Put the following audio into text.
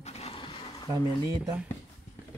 La mielita.